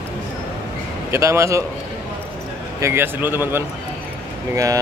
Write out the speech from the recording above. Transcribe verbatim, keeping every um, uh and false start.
Kita masuk ke G I A S dulu teman-teman dengan.